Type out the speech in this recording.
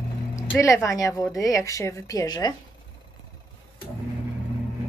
Wylewania wody, jak się wypierze.